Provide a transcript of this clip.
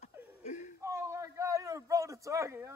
Oh my God, you done broke the target, yo.